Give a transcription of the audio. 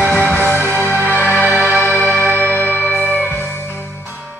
(no speech)